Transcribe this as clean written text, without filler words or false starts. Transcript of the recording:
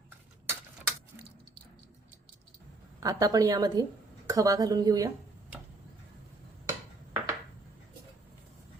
आता आपण यामध्ये खवा घालून घेऊया.